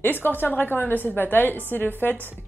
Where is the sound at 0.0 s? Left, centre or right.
Left.